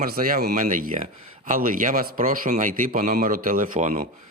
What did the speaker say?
Заяви в мене є. Але я вас прошу знайти по номеру телефону.